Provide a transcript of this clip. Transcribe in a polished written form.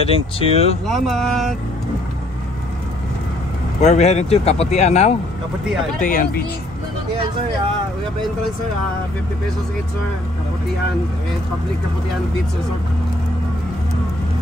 Heading to Salamat! Where are we heading to? Kaputian now? Kaputian. Kaputian Beach. Kaputian, sir. We have entrance, sir. 50 pesos each, sir. Kaputian, public Kaputian Beach Resort.